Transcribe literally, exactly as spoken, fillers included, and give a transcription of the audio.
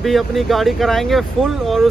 अभी अपनी गाड़ी कराएंगे फुल और।